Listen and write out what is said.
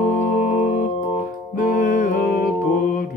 Ne.